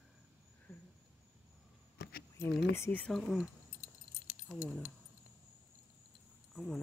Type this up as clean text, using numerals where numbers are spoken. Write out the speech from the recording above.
Wait, let me see something. I wanna.